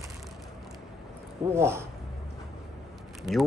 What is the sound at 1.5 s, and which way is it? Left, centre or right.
Speech, centre.